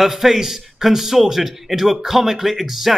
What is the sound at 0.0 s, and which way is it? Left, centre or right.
A man's voice, centre.